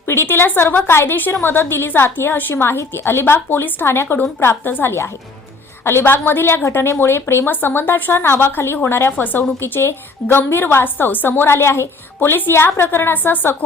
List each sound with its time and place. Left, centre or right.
0.1 s a woman's voice: left